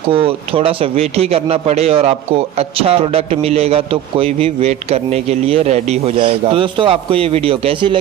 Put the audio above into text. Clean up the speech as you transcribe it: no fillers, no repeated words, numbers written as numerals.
को थोड़ा सा वेट ही करना पड़े और आपको अच्छा प्रोडक्ट मिलेगा तो कोई भी वेट करने के लिए रेडी हो जाएगा। तो दोस्तों आपको ये वीडियो कैसी लगी?